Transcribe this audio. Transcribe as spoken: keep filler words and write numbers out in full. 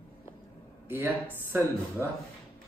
Er selve.